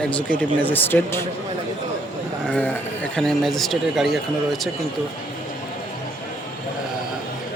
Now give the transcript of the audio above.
Executive magistrate, এখানে ম্যাজিস্ট্রেটের গাড়ি এখনও রয়েছে, কিন্তু।